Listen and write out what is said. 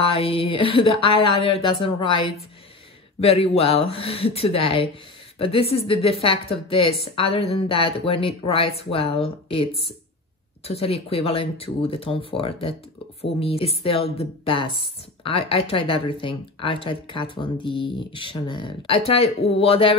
The eyeliner doesn't write very well today, but this is the defect of this. Other than that, when it writes well, it's totally equivalent to the Tom Ford that for me is still the best. I tried everything. I tried Kat Von D, Chanel. I tried whatever.